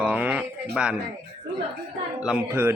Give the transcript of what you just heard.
ของบ้าน ลำเพลิน